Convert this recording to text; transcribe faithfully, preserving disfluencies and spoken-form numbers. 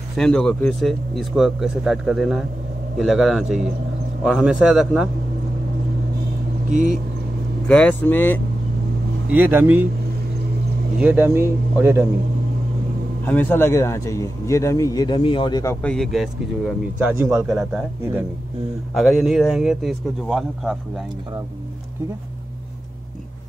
Same देखो फिर से इसको कैसे टाइट कर देना है, ये लगा रहना चाहिए। और हमेशा याद रखना कि गैस में ये डमी, ये डमी और ये डमी हमेशा लगे रहना चाहिए। ये डमी, ये डमी और एक आपका ये गैस की जो डमी चार्जिंग वाल कहलाता है, ये डमी। अगर ये नहीं रहेंगे तो इसके जो वाल है खराब हो जाएंगे, खराब हो जाएंगे। ठीक है।